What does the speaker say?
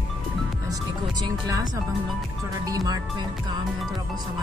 उसकी coaching class. अब हम लोग थोड़ा डी मार्ट में काम है, थोड़ा बहुत सामान।